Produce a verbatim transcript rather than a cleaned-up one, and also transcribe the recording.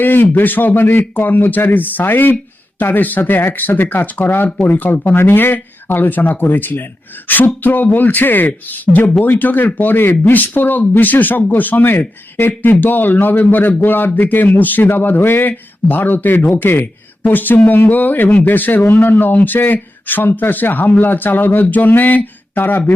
এই বেসামরিক কর্মচারী সাইফ তাদের সাথে একসাথে কাজ করার পরিকল্পনা নিয়ে আলোচনা করেছিলেন। সূত্র বলছে যে বৈঠকের পরে বিস্ফোরক বিশেষজ্ঞ সমেত একটি দল নভেম্বরের গোড়ার দিকে মুর্শিদাবাদ হয়ে ভারতে ঢোকে। পশ্চিমবঙ্গ এবং দেশের অন্যান্য অংশে সন্ত্রাসী হামলা চালানোর জন্য তারা।